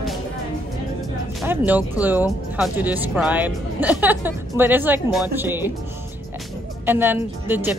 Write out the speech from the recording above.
I have no clue how to describe, but it's like mochi. And then the dip.